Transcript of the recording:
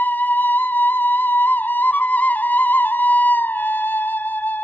(no speech)